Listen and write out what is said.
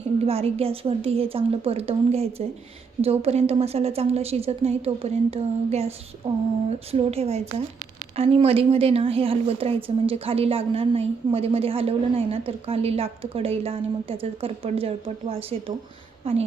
बारीक गॅसवरती हे चांगलं परतवून घ्यायचं आहे. जोपर्यंत मसाला चांगला शिजत नाही तोपर्यंत गॅस स्लो ठेवायचा आणि मध्ये मध्ये ना हे हलवत राहायचं, म्हणजे खाली लागणार नाही. मध्ये मध्ये हलवलं नाही ना तर खाली लागतं कढईला आणि मग त्याचा करपट जळपट वास येतो आणि.